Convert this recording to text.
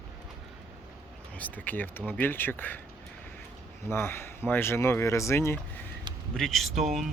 Ось такий автомобільчик на майже новій резині Bridgestone.